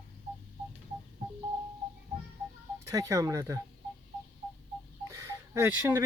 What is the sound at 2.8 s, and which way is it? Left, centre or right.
Speech, centre.